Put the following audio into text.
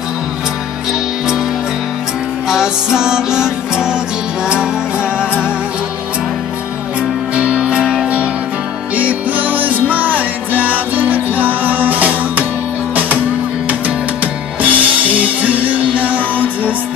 I saw the photograph. He blew his mind out in the car. He didn't know just.